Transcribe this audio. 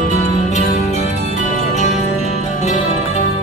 (no speech)